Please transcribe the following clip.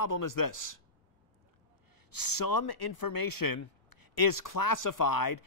Problem is this. Some information is classified.